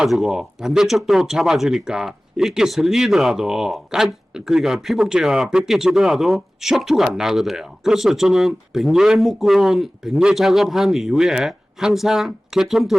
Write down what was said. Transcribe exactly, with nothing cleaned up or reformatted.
잡아주고 반대쪽도 잡아주니까 이렇게 설리더라도 까, 그러니까 피복재가 벗겨지더라도 쇼트가 안 나거든요. 그래서 저는 병렬 묶은 병렬 작업한 이후에 항상 캐톤트.